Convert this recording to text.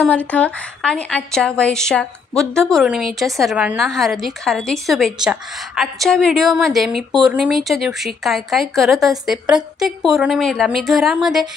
समर्थ आणि आजच्या वैशाख बुद्ध पौर्णिमेच्या सर्वांना हार्दिक हार्दिक शुभेच्छा. आजच्या व्हिडिओमध्ये मी पौर्णिमेच्या दिवशी काय काय करत असते, प्रत्येक पौर्णिमेला मी घरामध्ये.